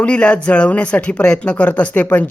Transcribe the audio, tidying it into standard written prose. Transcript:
सावलीला जळवण्यासाठी प्रयत्न करत असते, पण.